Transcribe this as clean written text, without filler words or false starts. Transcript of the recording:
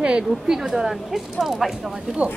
높이 조절하는 캐스터가 있어가지고.